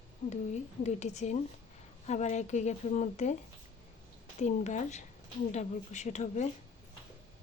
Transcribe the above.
2, দুইটি চেন, আবার একই গ্যাপের মধ্যে তিনবার ডাবল ক্রোশেট হবে।